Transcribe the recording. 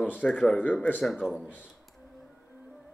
Tekrar ediyorum. Esen kalınız.